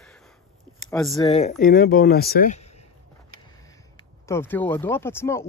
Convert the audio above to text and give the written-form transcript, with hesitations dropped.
אז הנה, בואו נעשה. טוב, תראו, ה drop עצמו.